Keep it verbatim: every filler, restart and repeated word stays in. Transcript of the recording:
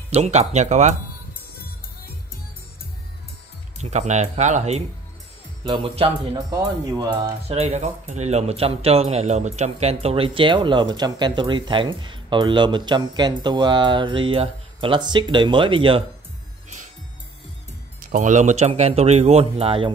Đúng cặp nha các bác. Cặp này khá là hiếm. L một trăm thì nó có nhiều uh, series, nó có L một trăm trơn này, L một trăm Century chéo, L một trăm Century thẳng, rồi L một trăm Century Classic đời mới bây giờ. Còn L một trăm Century Gold là dòng.